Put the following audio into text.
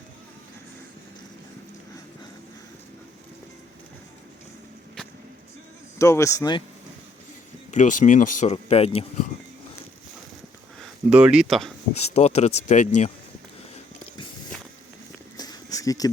До весни плюс-мінус 45 днів. До літа 135 днів. Скільки